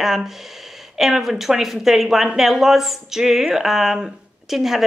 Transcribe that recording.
Emma from 20 from 31. Now, Loz Dew didn't have